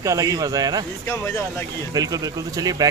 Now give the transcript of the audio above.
इसका अलग ही मज़ा है ना, इसका मजा अलग ही है। बिल्कुल बिल्कुल। तो चलिए बैक।